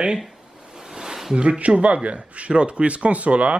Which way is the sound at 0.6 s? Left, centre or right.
Right.